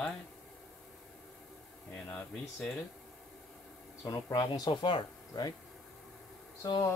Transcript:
And I reset it. So no problem so far, right? So.